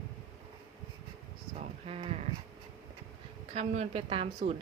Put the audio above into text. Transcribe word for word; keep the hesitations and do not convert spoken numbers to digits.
สองห้า คำนวณไปตามสูตร